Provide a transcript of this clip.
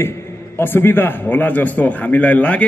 असुविधा होला जस्तो हामीलाई लागे।